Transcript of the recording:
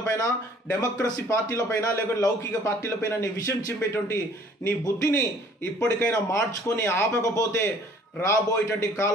పైన, డెమోక్రసీ పార్టీలపైన, లేకుంటే లౌకిక పార్టీలపైన నీ విషయం చింపేటువంటి నీ బుద్ధిని ఇప్పటికైనా మార్చుకొని ఆపకపోతే రాబోయేటువంటి కాలం.